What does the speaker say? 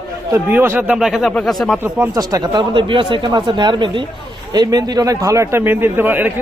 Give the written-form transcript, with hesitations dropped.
তো বিওয়াসের দাম রাখা যায় আপনার কাছে মাত্র 50 টাকা। তার মধ্যে বিওয়াস এখানে আছে নেহার মেহেন্দি। এই মেহেন্দির অনেক ভালো একটা মেহেন্দি দিতে পারেন। এটা।